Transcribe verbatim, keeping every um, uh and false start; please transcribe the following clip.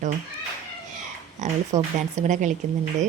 കേട്ടോ. അവൾ ഫോക്ക് ഡാൻസും കൂടെ കളിക്കുന്നുണ്ട്.